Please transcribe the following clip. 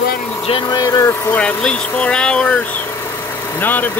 Running the generator for at least 4 hours. Not a